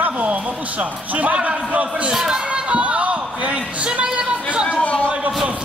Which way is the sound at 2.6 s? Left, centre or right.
Right.